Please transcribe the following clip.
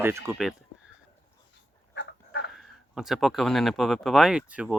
Водичку пити. Оце поки вони не повипивають цю воду.